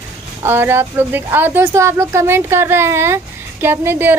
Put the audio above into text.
और आप लोग देख, और दोस्तों आप लोग कमेंट कर रहे हैं कि अपने देवर।